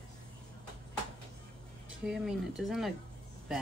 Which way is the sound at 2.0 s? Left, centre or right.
Centre.